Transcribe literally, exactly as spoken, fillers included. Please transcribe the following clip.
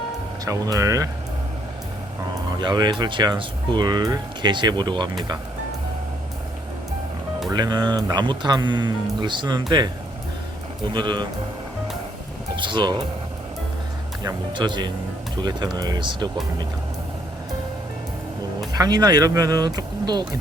자, 오늘 어, 야외에 설치한 숯불 개시해 보려고 합니다. 어, 원래는 나무탄을 쓰는데 오늘은 없어서 그냥 뭉쳐진 조개탄을 쓰려고 합니다. 뭐 향이나 이러면은 조금 더.